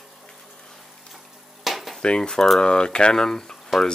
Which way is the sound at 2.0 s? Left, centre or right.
Left.